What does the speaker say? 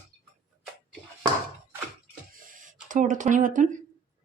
थोडं थोडी वतून.